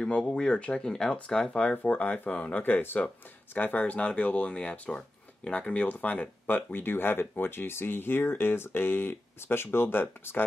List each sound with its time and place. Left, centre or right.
0.0 s speech: centre; by 10.4 s left